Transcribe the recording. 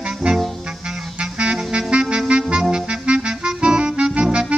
(no speech)